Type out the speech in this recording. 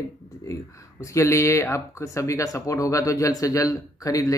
उसके लिए आप सभी का सपोर्ट होगा तो जल्द से जल्द खरीद ले।